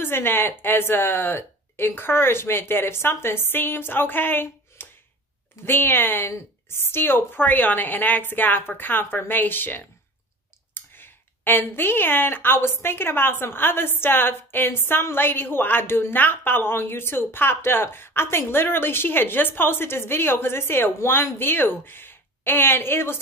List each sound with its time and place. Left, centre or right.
0.0 s a woman's voice: left